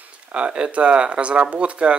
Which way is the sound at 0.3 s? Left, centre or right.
Right.